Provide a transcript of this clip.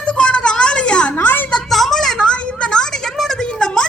உனக்கு ஆளியா? நான் இந்த தமிழ, நான் இந்த நாடு என்னோடது, இந்த மண்.